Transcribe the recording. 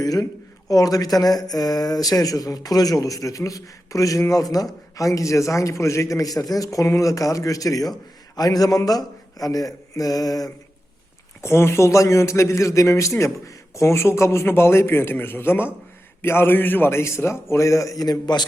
Ürün. Orada bir tane şey açıyorsunuz, proje oluşturuyorsunuz. Projenin altına hangi cihaza hangi proje eklemek isterseniz konumunu da kadar gösteriyor. Aynı zamanda hani konsoldan yönetilebilir dememiştim ya. Konsol kablosunu bağlayıp yönetemiyorsunuz ama bir arayüzü var ekstra. Orayı da yine başka.